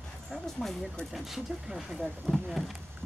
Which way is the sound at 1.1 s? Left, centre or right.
Centre.